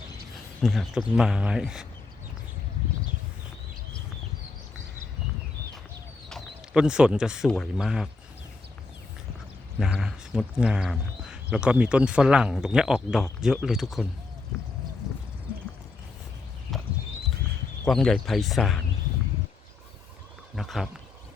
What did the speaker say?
นี่ครับต้นไม้ ต้นสนจะสวยมาก นะงดงาม แล้วก็มีต้นฝรั่งตรงนี้ออกดอกเยอะเลยทุกคน กว้างใหญ่ไพศาล นะครับ